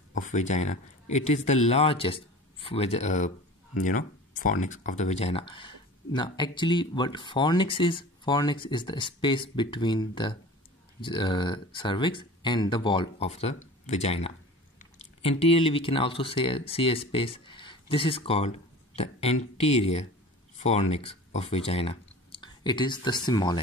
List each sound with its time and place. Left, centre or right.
0.1 s speech: left